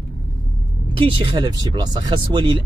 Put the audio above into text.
كاين شي خلل في شي بلاصة، خاص ولي.